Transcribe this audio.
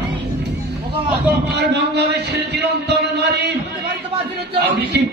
আমার বাংলাদেশের চিরন্তন নারী, আমি কি?